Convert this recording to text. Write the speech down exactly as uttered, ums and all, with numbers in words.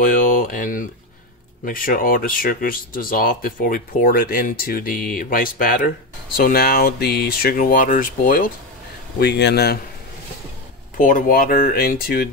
Boil and make sure all the sugars dissolve before we pour it into the rice batter. So now the sugar water is boiled. We're gonna pour the water into.